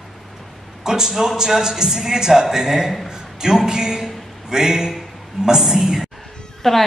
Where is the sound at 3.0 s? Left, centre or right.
Centre.